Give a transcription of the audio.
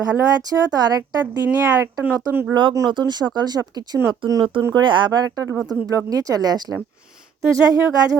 ভালো আছো। তো আরেকটা দিনে আরেকটা নতুন ব্লগ, নতুন সকাল, সব কিছু নতুন নতুন করে আবার একটা নতুন ব্লগ নিয়ে চলে আসলাম। তো যাই হোক, আজ।